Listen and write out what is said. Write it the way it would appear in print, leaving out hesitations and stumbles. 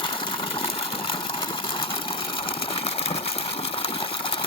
(no speech)